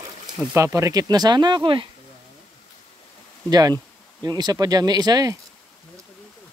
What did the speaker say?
Magpaparikit na sana ako eh. Diyan. Yung isa pa dyan, may isa eh.